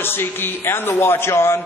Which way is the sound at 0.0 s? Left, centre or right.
Left.